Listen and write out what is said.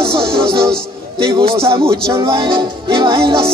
Nosotros dos. Te gusta mucho el baile y bailas.